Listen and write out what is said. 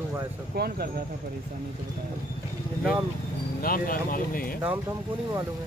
हुआ है सब। कौन कर रहा था परेशानी तो बताया? नाम मालूम नहीं है। नाम तो हमको नहीं मालूम है।